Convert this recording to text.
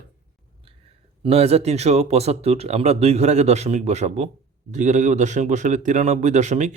9375, আমরা দুই ঘর আগে দশমিক বসাবো। দুই ঘর আগে দশমিক বসালে 93 দশমিক।